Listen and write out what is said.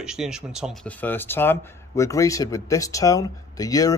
Switch the instrument on for the first time, we're greeted with this tone, the